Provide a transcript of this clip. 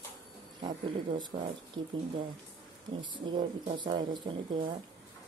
Happily those who are keeping the things because of virus only they are.